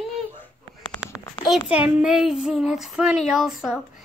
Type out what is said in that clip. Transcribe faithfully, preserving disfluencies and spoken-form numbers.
It's amazing. It's funny also.